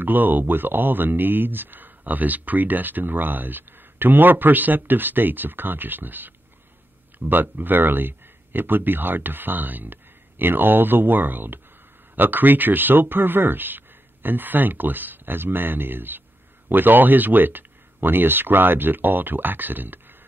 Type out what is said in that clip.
Globe with all the needs of his predestined rise to more perceptive states of consciousness. But verily it would be hard to find, in all the world, a creature so perverse and thankless as man is, with all his wit, when he ascribes it all to accident.